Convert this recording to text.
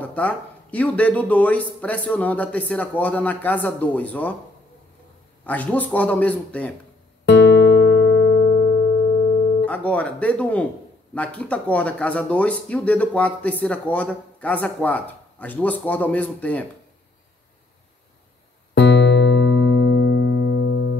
Tá? E o dedo 2 pressionando a terceira corda na casa 2, ó. As duas cordas ao mesmo tempo. Agora, dedo 1 na quinta corda, casa 2, e o dedo 4, terceira corda, casa 4. As duas cordas ao mesmo tempo.